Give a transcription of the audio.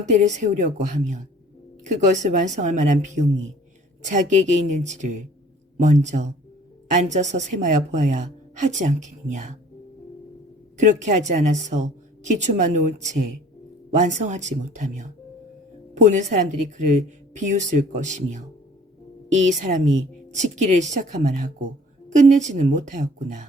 망대를 세우려고 하면 그것을 완성할 만한 비용이 자기에게 있는지를 먼저 앉아서 셈하여 보아야 하지 않겠느냐. 그렇게 하지 않아서 기초만 놓은 채 완성하지 못하면 보는 사람들이 그를 비웃을 것이며 이 사람이 짓기를 시작하만 하고 끝내지는 못하였구나.